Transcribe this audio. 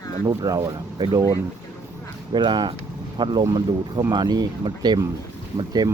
มนุษย์เรานะไปโดน เวลาพัดลมมันดูดเข้ามานี่มันเต็ม